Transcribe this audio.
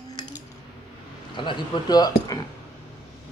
Kena dibodok.